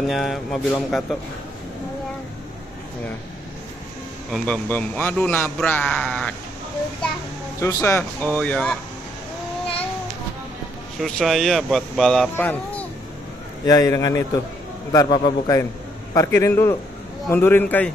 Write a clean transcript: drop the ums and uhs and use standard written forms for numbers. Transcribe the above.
Mobil Om Kato. Ya. Bem bem bem. Waduh, nabrak. Susah. Oh ya. Susah ya buat balapan. Ya, dengan itu. Ntar Papa bukain. Parkirin dulu. Mundurin Kai.